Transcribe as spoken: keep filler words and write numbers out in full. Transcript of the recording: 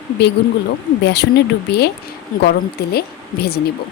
বেগুনগুলো বেসনে ডুবিয়ে গরম তেলে ভেজে নেব।